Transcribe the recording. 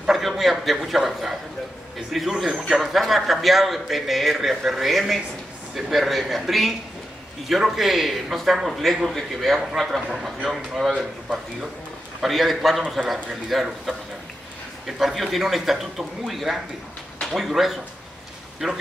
Un partido de mucha avanzada. El PRI surge de mucha avanzada, ha cambiado de PNR a PRM, de PRM a PRI, y yo creo que no estamos lejos de que veamos una transformación nueva de nuestro partido para ir adecuándonos a la realidad de lo que está pasando. El partido tiene un estatuto muy grande, muy grueso. Yo creo que